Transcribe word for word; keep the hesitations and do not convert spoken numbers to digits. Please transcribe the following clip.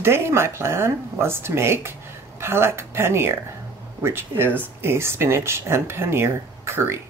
Today my plan was to make Palak Paneer, which is a spinach and paneer curry.